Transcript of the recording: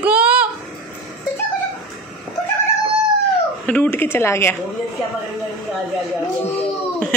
को रूट के चला गया।